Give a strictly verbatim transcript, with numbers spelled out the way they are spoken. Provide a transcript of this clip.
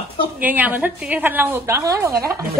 Về nhà mình thích cái thanh long ruột đỏ hết luôn rồi đó.